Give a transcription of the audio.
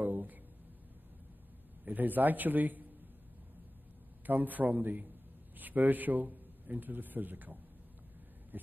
World. It has actually come from the spiritual into the physical.